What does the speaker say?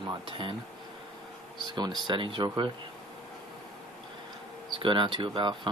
Mod 10. Let's go into settings real quick. Let's go down to about phone.